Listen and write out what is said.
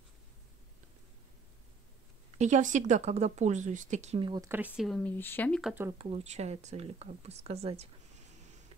Я всегда, когда пользуюсь такими вот красивыми вещами, которые получаются, или как бы сказать,